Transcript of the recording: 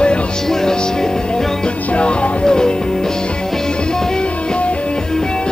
There's whiskey in the jar.